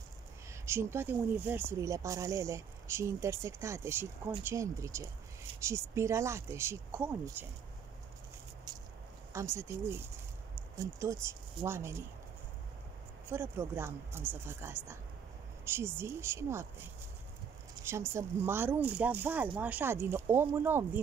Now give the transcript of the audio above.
Și în toate universurile paralele și intersectate și concentrice și spiralate și conice. Am să te uit în toți oamenii. Fără program am să fac asta. Și zi și noapte. Și am să mă arunc de-a valma așa, din om în om, din